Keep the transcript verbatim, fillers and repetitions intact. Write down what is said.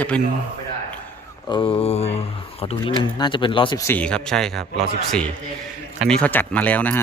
จะเป็น เออขอดูนิดนึง น่าจะเป็นล้อสิบสี่ครับ ใช่ครับล้อสิบสี่ คันนี้เขาจัดมาแล้วนะฮะ